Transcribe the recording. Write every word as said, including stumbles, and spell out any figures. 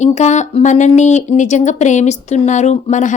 ఇంకా మనల్ని నిజంగా ప్రేమిస్తున్నారు మన.